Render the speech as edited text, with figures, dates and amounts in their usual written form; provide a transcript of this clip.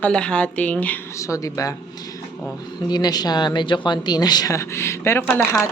Kalahating, so 'di ba? Oh, hindi na siya, medyo konti na siya. Pero kalahati.